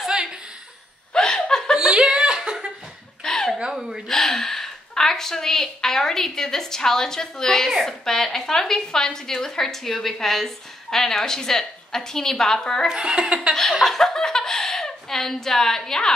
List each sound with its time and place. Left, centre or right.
0.0 s chuckle: centre
1.1 s chuckle: centre
1.8 s chuckle: centre
3.3 s a sound: centre
3.7 s a sound: centre
4.1 s a woman's voice: centre
12.9 s speech: right
13.8 s speech: centre